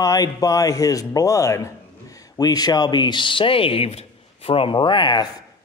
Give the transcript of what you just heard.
By his blood, we shall be saved from wrath.